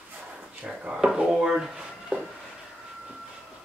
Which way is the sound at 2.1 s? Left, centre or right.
Right.